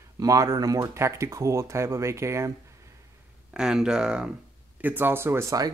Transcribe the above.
modern, a more tactical type of AKM. And it's also a Saiga.